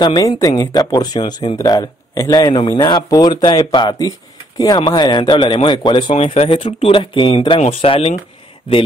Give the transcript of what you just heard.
Justamente en esta porción central. Es la denominada porta hepatis, que ya más adelante hablaremos de cuáles son esas estructuras que entran o salen del